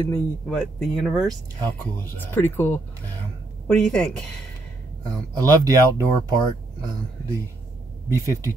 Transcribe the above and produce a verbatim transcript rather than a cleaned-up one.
In the what the universe. How cool is that? It's pretty cool. Yeah. What do you think? Um, I love the outdoor part, uh, the B fifty.